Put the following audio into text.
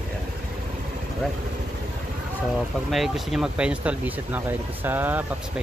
Ayan. Alright. So pag may gusto niyo magpa-install, visit na kayo dito sa Pops.